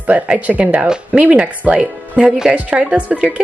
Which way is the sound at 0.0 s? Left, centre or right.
Right.